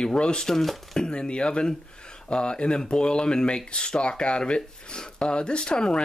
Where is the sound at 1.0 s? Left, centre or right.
Left.